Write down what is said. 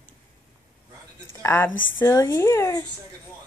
I'm still here.